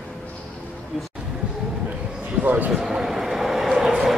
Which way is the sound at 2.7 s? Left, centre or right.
Centre.